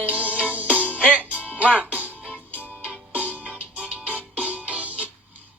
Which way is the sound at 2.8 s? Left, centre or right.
Right.